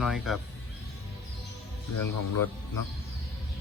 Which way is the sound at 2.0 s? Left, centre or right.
Left.